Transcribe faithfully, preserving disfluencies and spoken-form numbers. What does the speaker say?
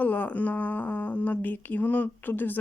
На, на бік, і воно туди.